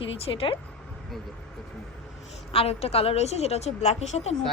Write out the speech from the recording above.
দিচ্ছি এটার। এই যে পেছনে। আর একটা কালার রয়েছে, যেটা হচ্ছে ব্ল্যাকের সাথে।